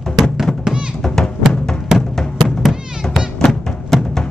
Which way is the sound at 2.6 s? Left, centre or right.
Centre.